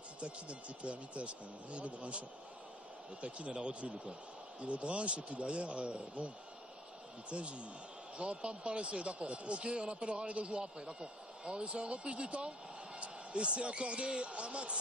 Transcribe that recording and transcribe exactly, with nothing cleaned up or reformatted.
Qui taquine un petit peu Hermitage quand même. Il le branche. Il taquine à la rotule, quoi. Il le branche et puis derrière, euh, bon, Hermitage, il... Je ne vais pas me pas laisser, d'accord. Ok, on appellera les deux joueurs après, d'accord. Alors, c'est une reprise du temps. Et c'est accordé à Max.